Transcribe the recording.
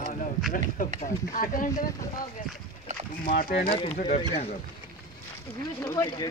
आधे घंटे में सफा हो गया। तुम मारते हैं ना, तुमसे डरते हैं सब।